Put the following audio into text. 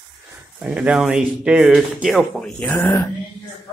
I go down these stairs skillfully.